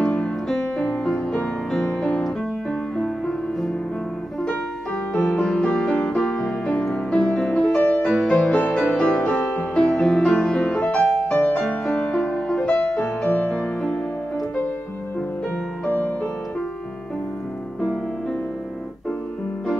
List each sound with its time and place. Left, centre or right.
0.0 s music: centre
3.0 s music: centre
5.2 s music: left
7.7 s music: left